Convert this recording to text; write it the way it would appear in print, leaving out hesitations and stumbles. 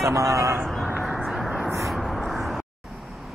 様。